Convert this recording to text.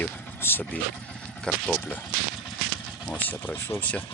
Собі картоплю. Ось я пройшовся.